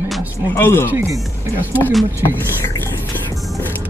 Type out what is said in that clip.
Man, I smoked my chicken. I got smoke in my chicken.